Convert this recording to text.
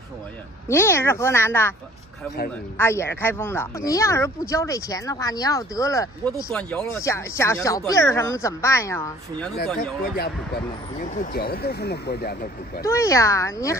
是我也。您也是河南的？开封的。啊，也是开封的。您要是不交这钱的话，您要得了，我都断交了，小病什么怎么办呀？去年都断交了。国家不管呐，你不交都什么国家都不管。对呀，您。